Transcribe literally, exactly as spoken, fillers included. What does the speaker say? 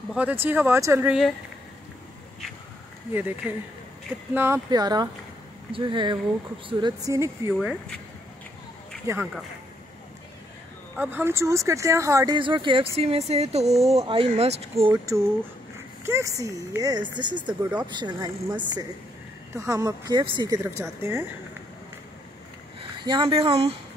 बहुत अच्छी हवा चल रही है। ये देखें कितना प्यारा जो है वो खूबसूरत सीनिक व्यू है यहाँ का। अब हम चूज़ करते हैं हार्डीज़ और के एफ सी में से, तो I must go to K F C. Yes, this is the good option I must say. तो हम अब के एफ सी की तरफ जाते हैं। यहाँ पे हम।